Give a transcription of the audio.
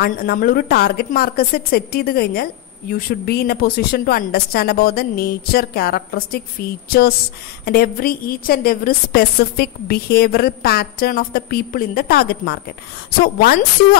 നമ്മളൊരു target market set ചെയ്ത് കഴിഞ്ഞാൽ you should be in a position to understand about the nature, characteristic features and each and every specific behavioral pattern of the people in the target market. So once you